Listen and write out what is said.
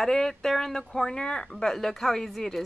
It there in the corner, but look how easy it is.